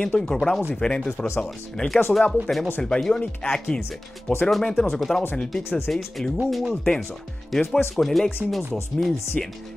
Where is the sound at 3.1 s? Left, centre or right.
Centre.